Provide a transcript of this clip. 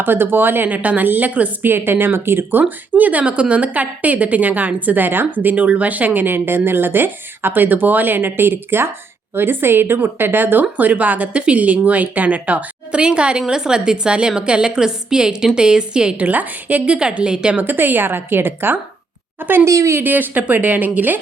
അപ്പോൾ ഇതുപോലെയാണ് കേട്ടോ, നല്ല ക്രിസ്പി ആയിട്ട് തന്നെ നമുക്ക് ഇരിക്കും. ഇനി ഇത് നമുക്കൊന്നൊന്ന് കട്ട് ചെയ്തിട്ട് ഞാൻ കാണിച്ചു തരാം ഇതിന്റെ ഉൾവശം എങ്ങനെയുണ്ട് എന്നുള്ളത്. അപ്പോൾ ഇതുപോലെയാണ് കേട്ടോ ഇരിക്കുക. ഒരു സൈഡ് മുട്ടയുടേതും ഒരു ഭാഗത്ത് ഫില്ലിങ്ങും ആയിട്ടാണ് കേട്ടോ. ഇത്രയും കാര്യങ്ങൾ ശ്രദ്ധിച്ചാൽ നമുക്ക് നല്ല ക്രിസ്പി ആയിട്ടും ടേസ്റ്റി ആയിട്ടുള്ള എഗ്ഗ് കട്ട്ലേറ്റ് നമുക്ക് തയ്യാറാക്കിയെടുക്കാം. അപ്പോൾ എന്റെ ഈ വീഡിയോ ഇഷ്ടപ്പെടുകയാണെങ്കിൽ